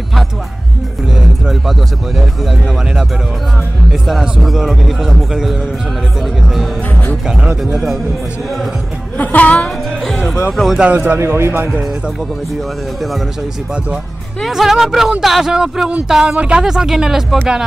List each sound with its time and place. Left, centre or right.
4.1 s speech: centre
7.7 s speech: centre
9.2 s speech: left
10.0 s speech: centre
10.8 s speech: right
11.1 s a man's voice: right
14.4 s speech: centre